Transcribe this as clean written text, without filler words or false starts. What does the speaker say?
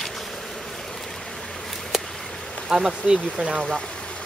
I must leave you for now.